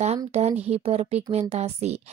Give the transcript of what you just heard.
hitam dan hiperpigmentasi.